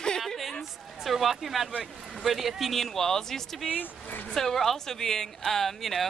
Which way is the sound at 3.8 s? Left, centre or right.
Left.